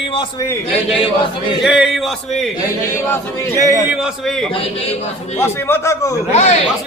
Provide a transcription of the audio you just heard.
Vasavi, Jai Vasavi, Jai Vasavi, Jai Vasavi, Vasavi మాతాకు. Vasavi.